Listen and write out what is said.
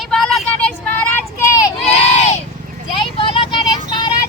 బోలో గణేష్ మహారాజ్ కే జై! బోలో గణేష్ మహారాజ్.